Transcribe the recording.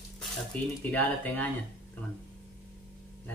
Tapi ini tidak ada tengahnya, teman.